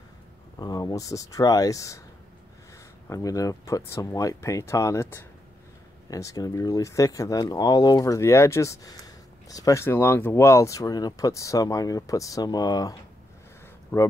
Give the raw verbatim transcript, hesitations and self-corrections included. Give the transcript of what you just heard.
Uh, once this dries, I'm gonna put some white paint on it, and it's gonna be really thick. And then all over the edges, especially along the welds, we're gonna put some, I'm gonna put some uh, rubber.